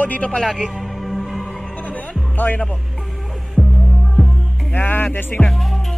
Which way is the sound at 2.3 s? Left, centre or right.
Left.